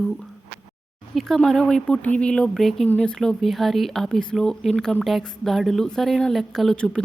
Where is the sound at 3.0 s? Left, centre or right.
Centre.